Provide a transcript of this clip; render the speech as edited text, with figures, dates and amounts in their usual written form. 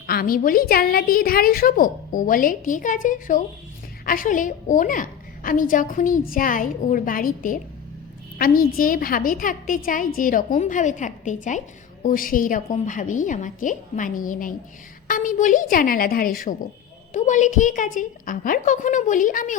আমি বলি জানলা দিয়ে ধারে শোবো, ও বলে ঠিক আছে শো। আসলে ও না, আমি যখনই যাই ওর বাড়িতে, আমি যেভাবে থাকতে চাই, যে রকমভাবে থাকতে চাই, ও সেই রকমভাবেই আমাকে মানিয়ে নেয়। আমি বলি জানালা ধারে শোবো, তো বলে ঠিক আছে। আবার কখনো বলি আমি।